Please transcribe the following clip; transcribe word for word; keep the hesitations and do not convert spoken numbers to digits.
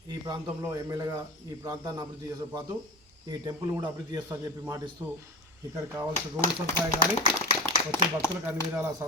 ఈ ప్రాంతంలో ఎమ్మెల్యేగా ఈ ప్రాంతాన్ని అభివృద్ధి చేసే పాటు ఈ టెంపుల్ కూడా అభివృద్ధి చేస్తా అని చెప్పి మాటిస్తూ, ఇక్కడ కావాల్సిన రోడ్డు సదుపాయం కానీ, వచ్చే భక్తులకు అన్ని విధాల.